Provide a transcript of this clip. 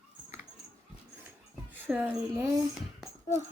Şöyle. Oh.